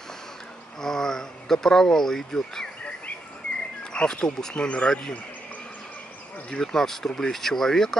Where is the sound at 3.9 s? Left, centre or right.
Centre.